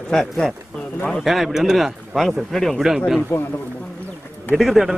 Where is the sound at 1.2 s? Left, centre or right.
Centre.